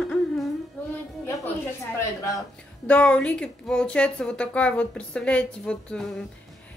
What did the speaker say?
Я, получается, проиграла. Да, у Лики получается вот такая вот, представляете, вот.